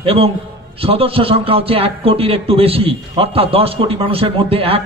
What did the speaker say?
এবং সদস্য সংখ্যা হচ্ছে 1 কোটির একটু বেশি, অর্থাৎ 10 কোটি মানুষের মধ্যে 1